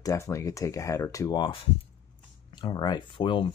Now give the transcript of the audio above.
Definitely could take a head or two off. All right, foil.